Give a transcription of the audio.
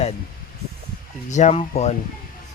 Example.